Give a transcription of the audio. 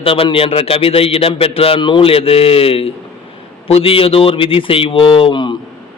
என்ற கவிதை இடம்பெற்ற நூல் எது? புதியதோர் விதி செய்வோம்.